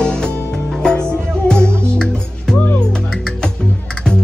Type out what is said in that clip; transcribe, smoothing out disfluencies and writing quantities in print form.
Hesitation.